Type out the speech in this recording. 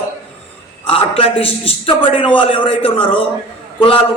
అట్లాంటి ఇష్టపడిన వాళ్ళు ఎవరైతే ఉన్నారో కులాలు.